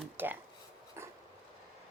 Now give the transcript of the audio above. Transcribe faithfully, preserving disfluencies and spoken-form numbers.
จะ